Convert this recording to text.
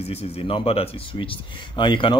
This is the number that is switched, and you can